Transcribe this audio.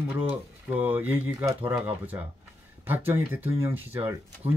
그 얘기가 돌아가 보자. 박정희 대통령 시절.